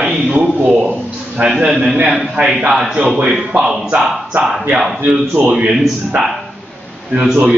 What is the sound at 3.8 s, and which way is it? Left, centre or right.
Speech, right.